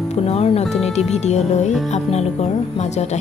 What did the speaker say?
পুনৰ নতুন এটি ভিডিঅ' লৈ আপোনালোকৰ মাজত।